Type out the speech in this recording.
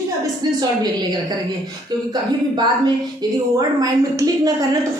आप स्क्रीनशॉट भी लेकर करेंगे, क्योंकि कभी भी बाद में यदि वर्ड माइंड में क्लिक ना करें तो।